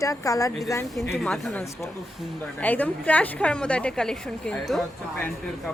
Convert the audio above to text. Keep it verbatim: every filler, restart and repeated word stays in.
Colour design কিন্তু মাথা নষ্ট, কত সুন্দর। একদম ক্রাশ খাওয়ার মতো একটা কালেকশন কিন্তু। হচ্ছে প্যান্টের।